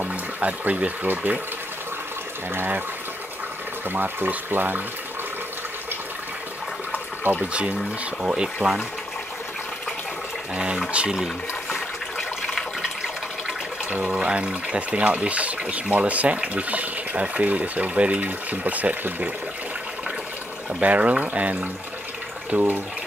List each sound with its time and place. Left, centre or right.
0.0 s speech: right
2.5 s speech: right
3.9 s speech: right
8.2 s speech: centre
10.5 s speech: centre
11.2 s toilet flush: centre
14.2 s speech: right
20.8 s speech: right